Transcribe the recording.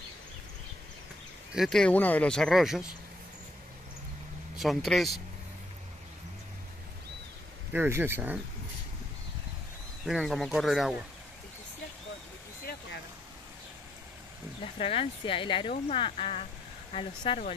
Este es uno de los arroyos. Son tres. Qué belleza, ¿eh? Miren cómo corre el agua. La fragancia, el aroma a los árboles.